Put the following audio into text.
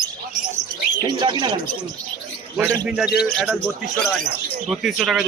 Finch রাখি না কেন? গোল্ডেন ফিঞ্চ আছে, অ্যাডাল্ট 3200 টাকা আছে। 3200 টাকা।